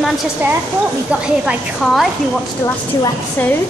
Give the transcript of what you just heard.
Manchester Airport. We got here by car if you watched the last two episodes.